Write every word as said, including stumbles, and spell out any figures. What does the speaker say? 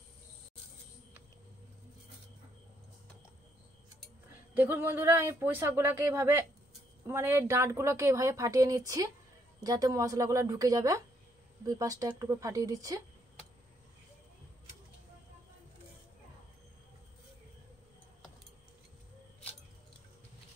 দেখুন বন্ধুরা, আমি পুঁই শাকগুলোকে এভাবে মানে ডাঁটগুলোকে এভাবে ফাটিয়ে নিচ্ছি যাতে মশলাগুলো ঢুকে যাবে। দুই পাশটা একটু করে ফাটিয়ে দিচ্ছি।